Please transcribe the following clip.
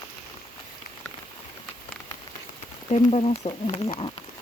เต็มเบิดนะ ส่งบักหญ้า